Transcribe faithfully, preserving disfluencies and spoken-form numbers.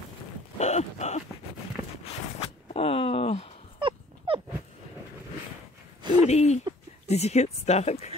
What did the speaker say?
Oh. Booty. Did you get stuck?